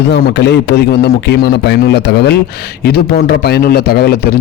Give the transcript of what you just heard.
இதுதான் மக்களே இப்போதைக்கு வந்த முக்கியமான பயனுள்ள தகவல். இது போன்ற பயனுள்ள தகவலை தெரிஞ்சு.